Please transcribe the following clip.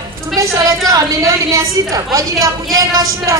Tumeshaletewa milioni 600 kwa ajili ya kujenga shule ya